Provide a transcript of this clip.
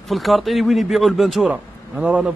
في ال quartier وين يبيعوا ال peinture. أنا رانا.